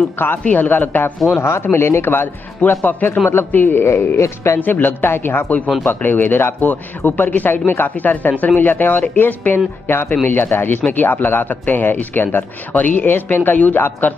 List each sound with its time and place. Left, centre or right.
0.4 s a man's voice: left
4.6 s a man's voice: left